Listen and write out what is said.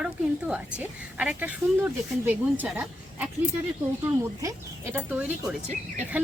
আরও কিন্তু আছে। আর একটা সুন্দর দেখুন বেগুন চারা, 1 লিটারের কৌটোর মধ্যে এটা তৈরি করেছি। এখানে।